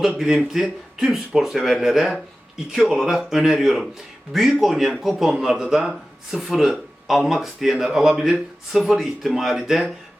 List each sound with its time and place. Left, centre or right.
0.5 s speech: centre